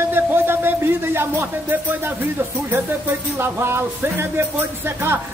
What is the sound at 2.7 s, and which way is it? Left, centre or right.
Speech, right.